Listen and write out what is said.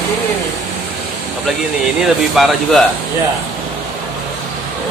Ini nih. Apalagi ini lebih parah juga. Iya.